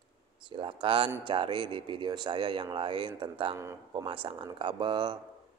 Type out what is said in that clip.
Silakan cari di video saya yang lain tentang pemasangan kabel.